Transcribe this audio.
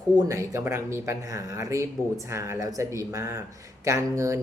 คู่ไหนกำลังมีปัญหารีบบูชาแล้วจะดีมาก การเงิน